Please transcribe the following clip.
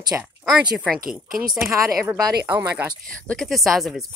Aren't you, Frankie? Can you say hi to everybody? Oh my gosh. Look at the size of his